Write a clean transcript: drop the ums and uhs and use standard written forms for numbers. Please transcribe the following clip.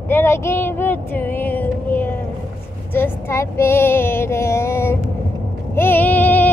Then I gave it to you, yes. Just type it in. Here.